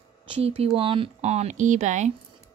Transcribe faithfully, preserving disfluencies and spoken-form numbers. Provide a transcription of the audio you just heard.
cheapy one on eBay.